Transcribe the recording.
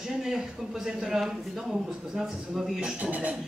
Дружини композитора, відомого музикознавця Зиновія Штунда.